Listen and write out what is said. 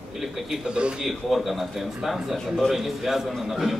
Или в каких-то других органах и инстанциях, которые не связаны напрямую.